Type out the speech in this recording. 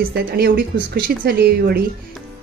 दिसत आहेत आणि एवढी खुसखुशीत झाली ही वडी.